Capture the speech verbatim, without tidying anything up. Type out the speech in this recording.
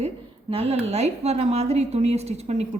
நல்ல லைஃப் வர்ற மாதிரி துணியை ஸ்டிச் பண்ணி.